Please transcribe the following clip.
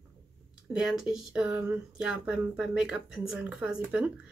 Während ich ja, beim Make-up-Pinseln quasi bin.